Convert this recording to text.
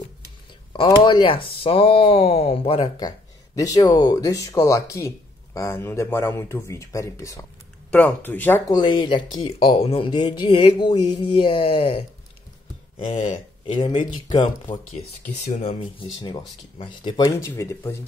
Olha só, bora cá. Deixa eu colar aqui, pra não demorar muito o vídeo. Pera aí, pessoal. Pronto, já colei ele aqui, ó. O nome dele é Diego e ele é meio de campo aqui. Esqueci o nome desse negócio aqui, mas depois a gente vê, depois a gente.